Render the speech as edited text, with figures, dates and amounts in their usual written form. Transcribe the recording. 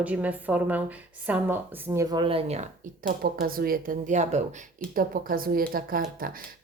Wchodzimy w formę samozniewolenia i to pokazuje ten diabeł, i to pokazuje ta karta.